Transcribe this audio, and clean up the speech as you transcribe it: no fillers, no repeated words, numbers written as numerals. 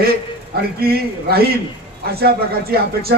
आणि ती राहील अशा प्रकारची अपेक्षा.